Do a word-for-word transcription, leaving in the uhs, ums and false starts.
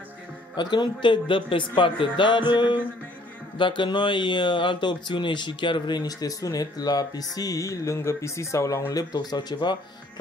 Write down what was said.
Adică nu te dă pe spate, dar dacă nu ai altă opțiune și chiar vrei niște sunet la P C, lângă P C sau la un laptop sau ceva,